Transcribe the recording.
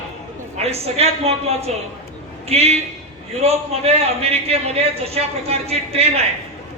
आणि सगळ्यात महत्वाचं की युरोपमध्ये, अमेरिकेमध्ये जशा प्रकारची ट्रेन आहे.